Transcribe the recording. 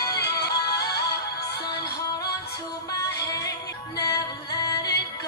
Son, hold on to my hand, never let it go.